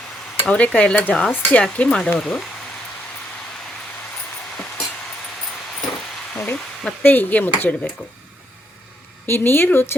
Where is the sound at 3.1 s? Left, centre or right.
Centre.